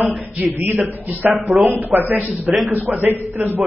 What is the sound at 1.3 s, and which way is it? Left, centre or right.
Speech, centre.